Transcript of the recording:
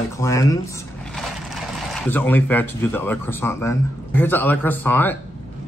Cleanse. Is it only fair to do the other croissant then? Here's the other croissant.